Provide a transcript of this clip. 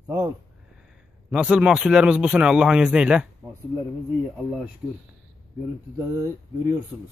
Sağ ol. Nasıl mahsullerimiz bu sene Allah'ın izniyle? Mahsullerimiz iyi, Allah'a şükür. Görüntüde de görüyorsunuz.